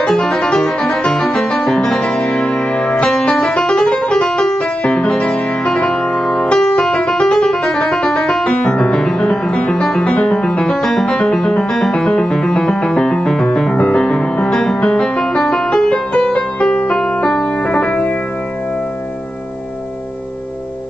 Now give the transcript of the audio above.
(no speech)